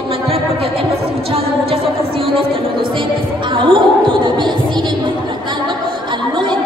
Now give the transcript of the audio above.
Maltrato, porque hemos escuchado en muchas ocasiones que los docentes aún todavía siguen maltratando al no.